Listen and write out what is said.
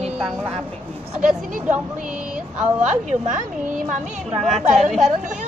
Tang lah apik kuwi. Agak sini dong, please. I love you, Mami. Mami libur Kurang ajar. Bareng-bareng yuk.